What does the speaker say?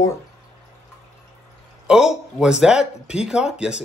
Oh, was that Peacock? Yes, it